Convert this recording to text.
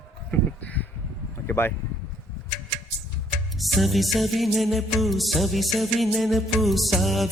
Okay, bye. ಸವಿ ಸವಿ ನೆನಪು, ಸವಿ ಸವಿ ನೆನಪು.